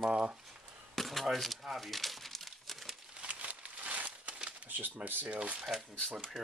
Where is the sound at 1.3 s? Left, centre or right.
Centre.